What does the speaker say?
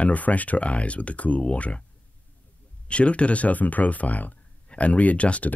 And refreshed her eyes with the cool water. She looked at herself in profile and readjusted.